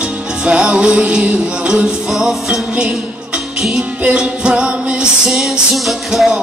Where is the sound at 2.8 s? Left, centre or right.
Right.